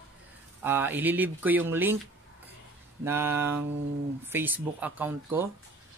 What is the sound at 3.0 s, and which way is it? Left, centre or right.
Speech, centre.